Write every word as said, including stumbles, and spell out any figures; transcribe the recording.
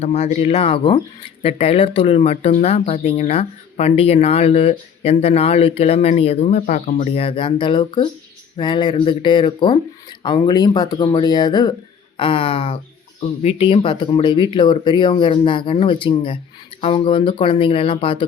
மாதிரிலாம் ஆகும். இந்த டைலர் தொழில் மட்டும்தான் பார்த்திங்கன்னா பண்டிகை நாள், எந்த நாள் கிழமைன்னு எதுவுமே பார்க்க முடியாது. அந்தளவுக்கு வேலை இருந்துக்கிட்டே இருக்கும். அவங்களையும் பார்த்துக்க முடியாது, வீட்டையும் பார்த்துக்க முடியாது. வீட்டில் ஒரு பெரியவங்க இருந்தாங்கன்னு வச்சுக்கோங்க, அவங்க வந்து குழந்தைங்களெல்லாம் பார்த்து.